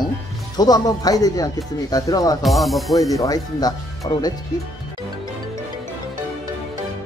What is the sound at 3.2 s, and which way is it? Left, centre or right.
Speech, centre.